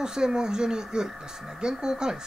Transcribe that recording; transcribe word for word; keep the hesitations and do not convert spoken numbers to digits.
性も非常に良いですね。現行かなり。